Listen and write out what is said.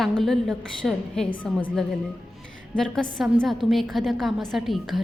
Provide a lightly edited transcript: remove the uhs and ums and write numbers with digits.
चांगलं लक्षण हे समजलं गेले. जर का समजा तुम्ही एखाद्या कामासाठी.